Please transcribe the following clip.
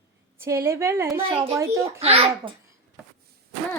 ছেলেবেলায় সবাই তো খেলা করে। মা।